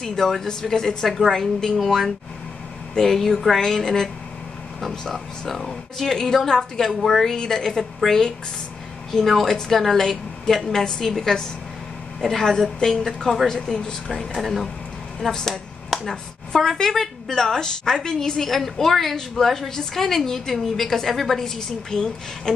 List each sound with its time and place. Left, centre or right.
0.0 s speech: centre
1.0 s a woman's voice: centre
1.3 s speech: centre
9.4 s a woman's voice: centre
13.5 s speech: centre
14.1 s a woman's voice: centre
21.5 s speech: centre